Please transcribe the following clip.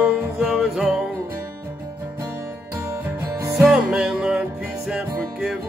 Of his own. Some men learn peace and forgiveness.